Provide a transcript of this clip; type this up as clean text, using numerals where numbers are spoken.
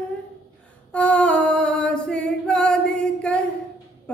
ஆசீர்வதிக்க.